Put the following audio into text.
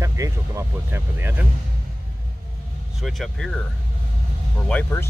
Temp gauge will come up with temp of the engine. Switch up here for wipers.